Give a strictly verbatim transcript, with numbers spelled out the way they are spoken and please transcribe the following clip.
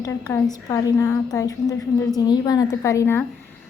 কাজ পারি না, তাই সুন্দর সুন্দর জিনিস বানাতে পারি না।